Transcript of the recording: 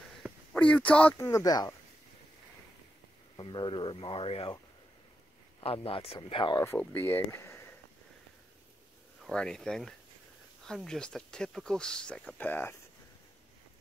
What are you talking about? A murderer, Mario. I'm not some powerful being. Or anything. I'm just a typical psychopath.